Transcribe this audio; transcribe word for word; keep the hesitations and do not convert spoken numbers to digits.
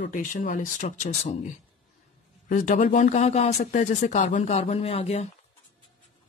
Rotation वाले structures होंगे। Double bond कहाँ कहाँ आ सकता है? जैसे कार्बन कार्बन में आ गया।